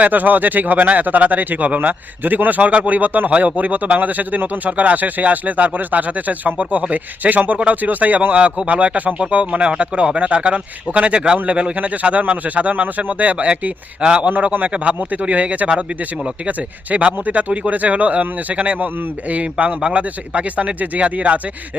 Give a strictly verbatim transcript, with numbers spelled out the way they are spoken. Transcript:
এত সহজে ঠিক হবে না, এত তাড়াতাড়ি ঠিক হবে না। যদি কোনো সরকার পরিবর্তন হয় ও পরিবর্তন বাংলাদেশে যদি নতুন সরকার আসে, সে আসলে তারপরে তার সাথে সে সম্পর্ক হবে, সেই সম্পর্কটাও চিরস্থায়ী এবং আহ, খুব ভালো একটা সম্পর্ক মানে হঠাৎ করে হবে না। তার কারণ ওখানে যে গ্রাউন্ড লেভেল, ওখানে যে সাধারণ মানুষের সাধারণ মানুষের মধ্যে একটি আহ, অন্যরকম একটা ভাবমূর্তি তৈরি হয়ে গেছে ভারত বিদ্বেষীমূলক, ঠিক আছে। সেই ভাবমূর্তিটা তৈরি করেছে হলো উম, সেখানে উম, এই বাং- বাংলাদেশ পাকিস্তানের যে জিহাদিরা আছে।